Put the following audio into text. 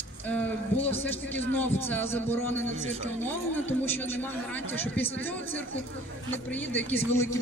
Було все ж таки знов ця заборона на цирки оновлена, тому що нема гарантії, що після цього цирку не приїде якийсь великий.